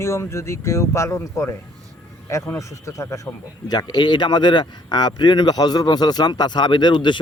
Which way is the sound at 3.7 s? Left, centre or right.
Left.